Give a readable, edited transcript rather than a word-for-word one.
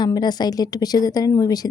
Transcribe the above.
আমরা চাইলে একটু বেশি দিতে পারেন, মুই বেশি।